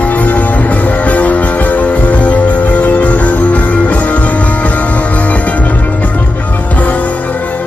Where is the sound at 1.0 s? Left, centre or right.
Left.